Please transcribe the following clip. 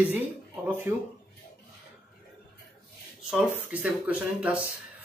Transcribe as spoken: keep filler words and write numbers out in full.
Easy, all of you solve this type of question in class.